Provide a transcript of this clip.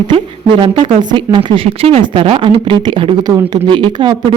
అయితే మీరంతా కలిసి నాకు శిక్ష వేస్తారా అని ప్రీతి అడుగుతూ ఉంటుంది. ఇక అప్పుడే.